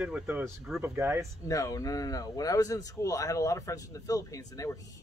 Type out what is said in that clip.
With those group of guys? No. When I was in school, I had a lot of friends from the Philippines, and they were